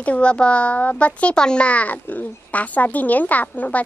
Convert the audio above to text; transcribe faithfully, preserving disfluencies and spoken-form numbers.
त्यो अब बच्चैपनमा भाषा दिने हो नि त आफ्नो।